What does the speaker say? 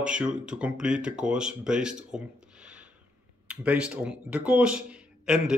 You to complete the course based on the course and the